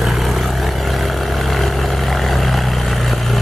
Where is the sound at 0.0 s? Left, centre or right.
Centre.